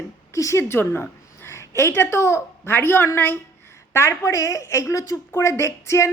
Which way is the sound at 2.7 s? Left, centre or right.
Left.